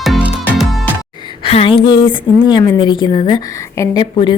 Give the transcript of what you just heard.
Hi guys, ഇന്ന് ഞാൻ വന്നിരിക്കുന്നത് എന്റെ.